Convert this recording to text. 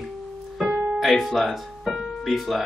A flat, B flat.